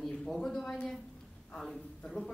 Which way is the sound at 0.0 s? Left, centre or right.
Centre.